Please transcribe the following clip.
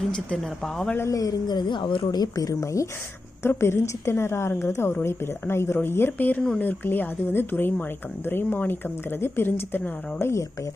பெருஞ்சித்திரனார். பாவலரேறுங்கிறது அவருடைய பெருமை. அப்புறம் பெருஞ்சித்திரனாருங்கிறது அவருடைய பேர். ஆனால் இவரோட இயற்பெயர்னு ஒன்று இருக்கு இல்லையா, அது வந்து துரைமாணிக்கம். துரைமாணிக்கம்ங்கிறது பெருஞ்சித்திரனாரோட இயற்பெயர்.